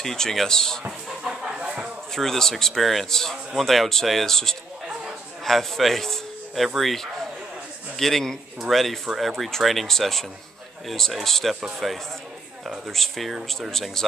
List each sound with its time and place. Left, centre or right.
0.0 s speech: centre
1.0 s a sound: centre
2.1 s a man's voice: centre